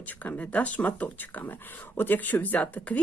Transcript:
Да, шматочками. От якщо взяти квіт,